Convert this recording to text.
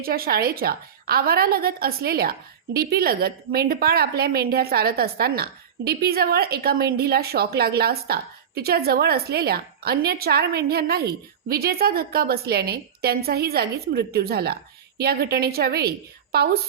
शाळेच्या आवारालगत असलेल्या डीपी लगत मेंढपाळ आपल्या मेंढ्या चारत असताना डीपीजवळ एका मेंढीला शॉक लागला असता तिच्या जवळ असलेल्या अन्य चार मेंढ्यांनाही विजेचा धक्का बसल्याने त्यांचाही जागीच मृत्यू झाला. या घटनेच्या वेळी पाऊस.